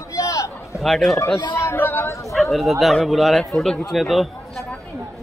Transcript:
घाट है वापस। अरे दादा हमें बुला रहा है फोटो खींचने तो।